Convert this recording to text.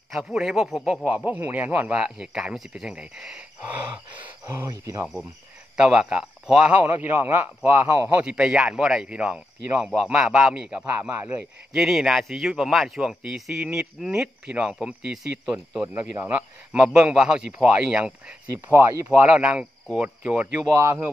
ถ้าผู้ใดบ่พบบ่พ้อบ่ฮู้แน่นอนว่าเหตุการณ์มันสิเป็นจั่งใด โอ้ย พี่น้องผม แต่ว่าก็พ่อเฮาเนาะพี่น้องเนาะ พ่อเฮา เฮาสิไปย้านบ่ได้พี่น้อง พี่น้องบอกมา บ่าวมีก็พามาเลย เดี๋ยวนี้น่าสิอยู่ประมาณช่วงตี 4 นิดๆ พี่น้องผม ตี 4 ต้นๆ เนาะพี่น้องเนาะ มาเบิ่งว่าเฮาสิพ้ออีหยัง สิพ้ออีพ่อลาวนั่งโกรธโจดอยู่บ่ หรือ